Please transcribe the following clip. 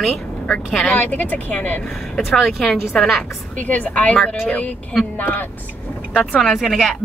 Or Canon? No, I think it's a Canon. It's probably Canon G7X. Because I literally cannot. That's the one I was gonna get.